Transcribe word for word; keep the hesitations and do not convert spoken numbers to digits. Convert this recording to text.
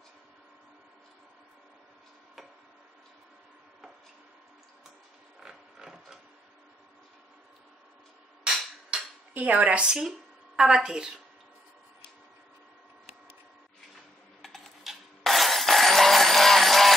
Y ahora sí, a batir.